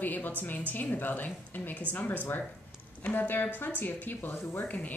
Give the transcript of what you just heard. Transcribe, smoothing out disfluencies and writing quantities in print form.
Be able to maintain the building and make his numbers work, and that there are plenty of people who work in the